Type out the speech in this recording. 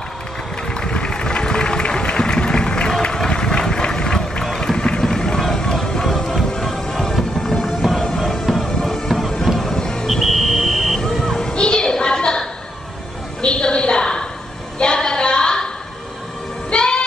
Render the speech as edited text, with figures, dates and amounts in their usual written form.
28番ミッドフィルダー、八坂。